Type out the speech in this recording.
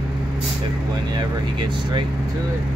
Whenever he gets straight to it.